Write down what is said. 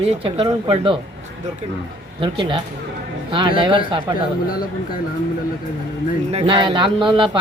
मी चक्कर येऊन पडलो. धुरकिंडा. हां, ड्रायव्हर सापडला होता. मुलाला पण काय, लहान मुलाला काय झालं नाही? नाही, लहान मुलाला.